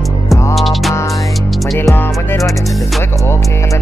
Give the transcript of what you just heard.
รอไป ไม่ได้รอไม่ได้รวยแต่เธอสวยก็โอเค